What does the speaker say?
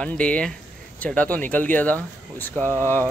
Day चटा तो निकल गया था उसका।